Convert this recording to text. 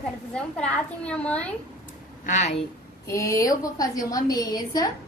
Quero fazer um prato e minha mãe... Ai, eu vou fazer uma mesa.